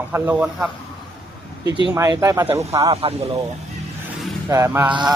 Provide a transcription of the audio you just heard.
2,000 โลนะครับ จริงๆ ไมล์ได้มาจากลูกค้า1,000กว่าโล แต่มา